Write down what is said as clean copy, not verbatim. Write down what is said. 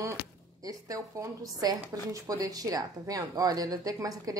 Esse é o ponto certo pra gente poder tirar, tá vendo? Olha, ele até começa a querer.